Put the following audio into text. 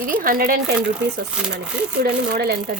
ఇవి 110 రూపీస్ వస్తుంది మనకి. చూడండి మోడల్ ఎంత.